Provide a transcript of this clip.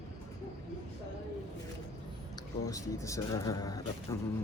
Tapos dito sa harap ng